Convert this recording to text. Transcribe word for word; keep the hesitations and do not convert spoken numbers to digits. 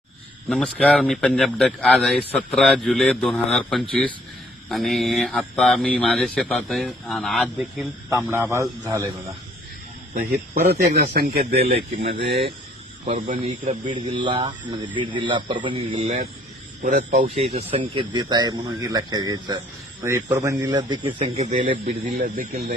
नमस्कार, मी पंजाब डख. आज आहे सतरा जुलै दोन हजार पंचवीस आणि आता मी माझ्या शेतात आहे आणि आज देखील तांबडा आभाळ झालाय बघा. तर हे परत एकदा संकेत दिलंय की म्हणजे परभणी इकडं बीड जिल्हा, म्हणजे बीड जिल्हा, परभणी जिल्ह्यात परत पाऊस यायचं संकेत देत आहे, म्हणून हे लक्षात घ्यायचं. म्हणजे परभणी जिल्ह्यात देखील संकेत दिले, बीड जिल्ह्यात देखील.